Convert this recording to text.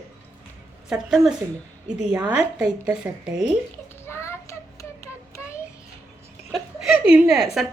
சத்தமா சொல்லு. இது யார் தைத்த சட்டை? இல்ல.